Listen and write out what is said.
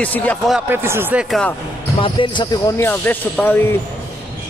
Η διαφορά πέφτει στους 10. Μαντέλης από τη γωνία δεν σουτάρει.